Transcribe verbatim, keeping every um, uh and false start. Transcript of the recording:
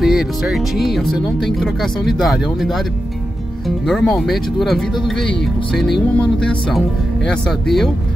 Certinho, você não tem que trocar essa unidade. A unidade normalmente dura a vida do veículo, sem nenhuma manutenção. Essa deu.